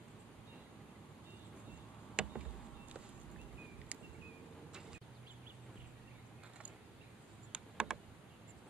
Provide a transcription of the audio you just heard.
(no speech)